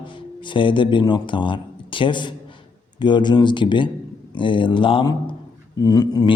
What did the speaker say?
F'de bir nokta var. Kef gördüğünüz gibi lam, mim.